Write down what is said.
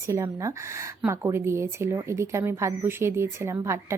ছিলাম না, মা করে দিয়েছিল। এদিকে আমি ভাত বসিয়ে দিয়েছিলাম, ভাতটা।